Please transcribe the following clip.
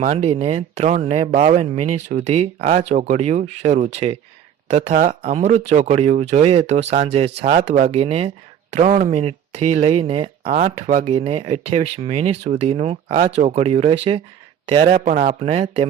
માંડીને 3:52 સુધી આ ચોઘડિયું શરૂ છે. તથા અમૃત ચોઘડિયું જોઈએ તો સાંજે 7:03થી લઈને 8:28 સુધીનું આ ચોઘડિયું રહેશે. ત્યારે પણ આપને તેમ.